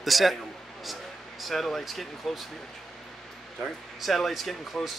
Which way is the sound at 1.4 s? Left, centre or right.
Centre.